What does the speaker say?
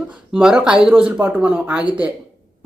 మరొక 5 రోజుల పాటు మనం ఆగితే.